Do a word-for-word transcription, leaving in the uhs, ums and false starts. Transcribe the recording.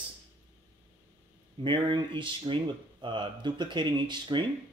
Mirroring each screen with, uh, duplicating each screen.